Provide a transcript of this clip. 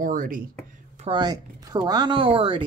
Piranha.